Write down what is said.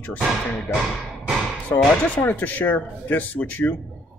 Or something like that. So I just wanted to share this with you.